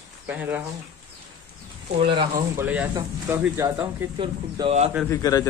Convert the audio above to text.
पहन रहा हूँ, ओढ़ रहा हूँ बोले जाए तो। तो अभी जाता हूँ खेत की ओर, खूब दबा कर भी गरज।